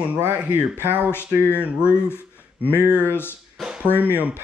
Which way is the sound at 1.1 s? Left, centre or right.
Left.